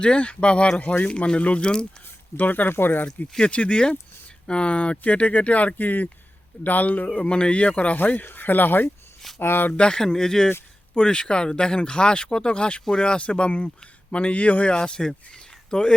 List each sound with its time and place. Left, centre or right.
0.0 s speech: left
2.3 s speech: left
3.4 s speech: left
5.7 s speech: left
7.3 s speech: left
7.9 s speech: left
9.7 s speech: left
14.7 s speech: left